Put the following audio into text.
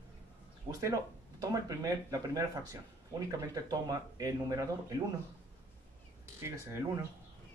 Usted lo toma la primera fracción. Únicamente toma el numerador, el 1. Fíjese, el 1.